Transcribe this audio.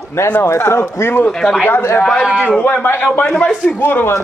Né não, é tranquilo, tá ligado? É baile de rua, é o baile mais seguro, mano.